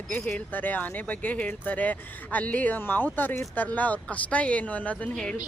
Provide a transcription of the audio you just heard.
ಬಗ್ಗೆ ಹೇಳ್ತಾರೆ, ಆನೆ ಬಗ್ಗೆ ಹೇಳ್ತಾರೆ, ಅಲ್ಲಿ ಮಾವುತರು ಇರ್ತಾರಲ್ಲ, ಅವ್ರ ಕಷ್ಟ ಏನು ಅನ್ನೋದನ್ನ ಹೇಳ್ತಾರೆ.